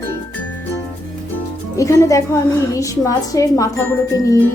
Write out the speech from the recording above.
এখানে দেখো আমি ইলিশ মাছের মাথাগুলোকে নিয়ে।